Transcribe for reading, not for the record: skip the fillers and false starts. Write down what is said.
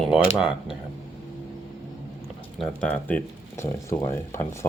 200 บาทนะครับ หน้าตาติดสวยๆ1,200